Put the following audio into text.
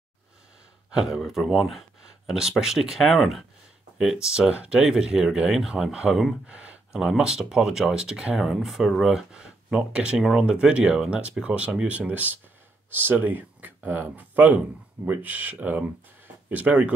Hello everyone, and especially Karen. It's David here again. I'm home, and I must apologise to Karen for not getting her on the video, and that's because I'm using this silly phone, which is very good.